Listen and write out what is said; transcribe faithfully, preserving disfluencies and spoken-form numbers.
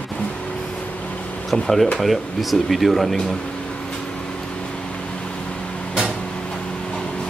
Come, hurry up, hurry up. This is a video running on.